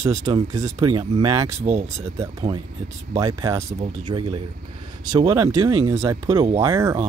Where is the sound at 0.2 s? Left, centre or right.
Centre.